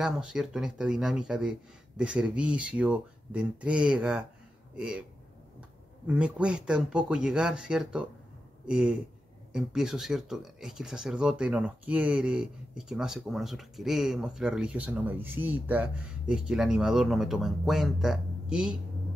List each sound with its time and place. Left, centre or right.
0.0 s speech: centre
6.0 s speech: centre